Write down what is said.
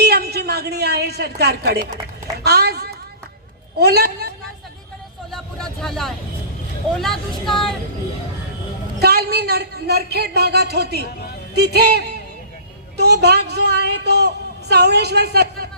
ही आमची मागणी आहे सरकारकडे. आज ओला दुष्काळ सगळीकडे सोलापुरात झाला आहे. ओला दुष्काळ काल मी नरखेड भागात होती, तिथे तो भाग जो आहे तो सावळेश्वर.